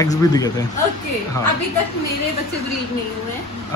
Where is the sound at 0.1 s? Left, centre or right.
Centre.